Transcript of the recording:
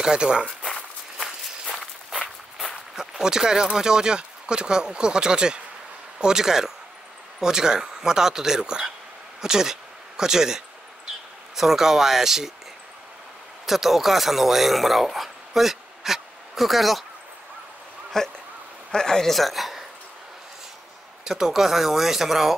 帰ってごらん。お家帰るよ。お家、お家、こっち、こっち、こっち。お家帰る。お家帰る。また後出るから。こっちおいで。こっちおいで。その顔は怪しい。ちょっとお母さんの応援をもらおう。おいで。はい。ここ帰るぞ。はい。はい、入りなさい。ちょっとお母さんに応援してもらおう。